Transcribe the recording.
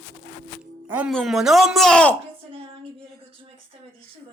Olmuyor mu? Ne olmuyor? Fikret seni herhangi bir yere götürmek istemediği için.